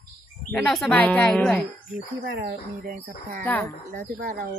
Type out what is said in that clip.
แล้วเราสบายใจด้วย อยู่ที่ว่าเรามีแรงศรัทธา จ้ะ แล้วที่ว่าเรา